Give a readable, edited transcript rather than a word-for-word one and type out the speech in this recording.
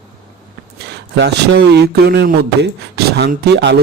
Russia ও ইউক্রেনের মধ্যে শান্তি।